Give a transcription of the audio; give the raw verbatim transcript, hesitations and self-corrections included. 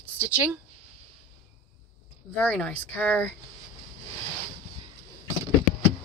Stitching. Very nice car.